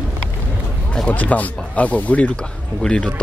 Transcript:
はい、こっちバンパー。あ、これグリルか。グリルと。